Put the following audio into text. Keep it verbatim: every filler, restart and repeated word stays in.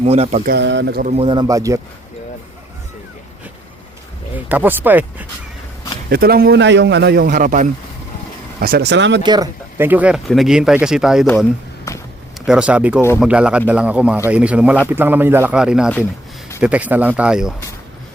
Muna pagka nagkaroon muna ng budget. Yun. Sige. Kapos pa eh. Ito lang muna yung ano yung harapan. Ah, sal- salamat, Ker. Thank you, Ker. Pinaghihintay kasi tayo doon. Pero sabi ko, maglalakad na lang ako, mga kainags. Ano, malapit lang naman yung lalakarin natin eh. Te-text na lang tayo.